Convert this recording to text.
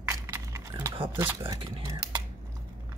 And pop this back in here.